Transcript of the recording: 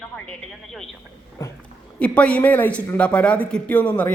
Hold ചെയ്തിട്ട് ഒന്ന് ചോദിച്ചോക്കട്ടെ. ഇപ്പം ഇമെയിൽ അയച്ചിട്ടുണ്ട്. ആ പരാതി കിട്ടിയോന്നൊന്നറിയാം.